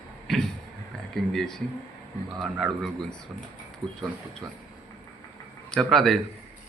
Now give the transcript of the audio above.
Packing చేసి బాగా నడుములు గుంజుతున్నా కూర్చొని కూర్చొని. చెప్పరా అదే.